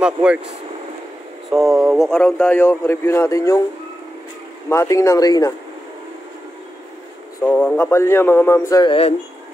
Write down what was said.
Macworks. So, walk around tayo, review natin yung matting ng Reyna. So, ang kapal niya mga ma'am sir, ayan.